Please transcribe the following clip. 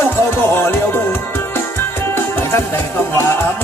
เขาบ่เหลียวเบิ่ง ไปทางใดต้องว่า